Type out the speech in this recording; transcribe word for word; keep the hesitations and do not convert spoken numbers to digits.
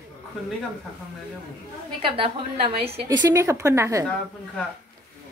खननै गाहाम थाखांनायालाय। मेकाप दाफामोन नामा एसे? एसे मेकाप फोनना हो। दा फोनखा।